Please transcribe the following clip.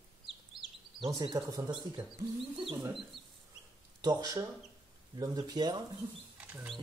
Donc c'est les quatre fantastiques. Ouais. Torche, l'homme de pierre.